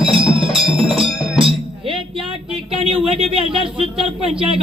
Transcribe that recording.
हे त्या ठिकाणी वड बेलदार सुतार पंचाळ.